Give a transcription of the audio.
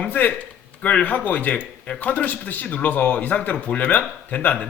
검색을 하고 이제 Control Shift C 눌러서 이 상태로 보려면 된다, 안 된다?